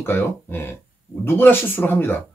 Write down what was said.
예. 누구나 실수를 합니다.